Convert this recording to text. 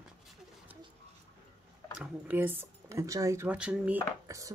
I hope you enjoyed watching me.